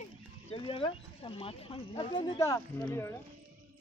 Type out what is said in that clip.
চলে যাবে। মাছ।